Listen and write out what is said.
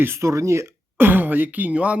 Стороні який нюанс.